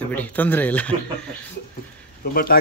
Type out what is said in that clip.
ಬಿಡಿ, ತೊಂದರೆ ಇಲ್ಲ. ತುಂಬ.